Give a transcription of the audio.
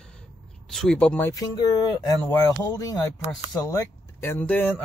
Sweep up my finger, and while holding, I press select, and then